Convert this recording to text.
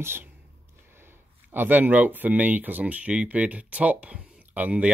I then wrote for me, because I'm stupid, top, and the